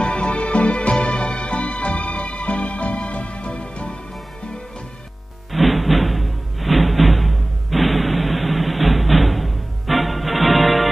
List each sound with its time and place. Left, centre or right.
0.0 s music: left
5.5 s music: centre